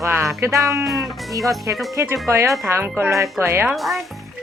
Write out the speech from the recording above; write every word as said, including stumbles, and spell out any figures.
와, 그 다음 이거 계속 해줄 거예요? 다음 걸로 할 거예요? 어,